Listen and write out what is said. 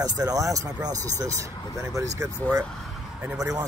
I'll ask my prosthetist if anybody's good for it. Anybody wants